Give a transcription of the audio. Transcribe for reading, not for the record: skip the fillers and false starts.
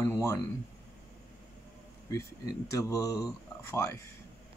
1 with interval 5.